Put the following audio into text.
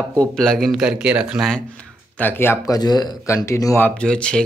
आपको plug in करके रखना है ताकि आपका जो है कंटिन्यू आप जो है 6।